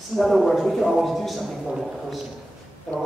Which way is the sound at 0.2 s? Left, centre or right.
Centre.